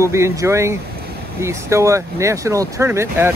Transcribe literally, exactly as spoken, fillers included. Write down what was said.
We'll be enjoying the S T O A National Tournament at